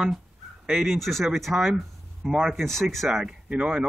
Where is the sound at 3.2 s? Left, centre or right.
Centre.